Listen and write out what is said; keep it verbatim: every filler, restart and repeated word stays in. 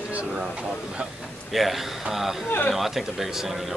Sit around and talk about. Yeah, uh, you know, I think the biggest thing, you know,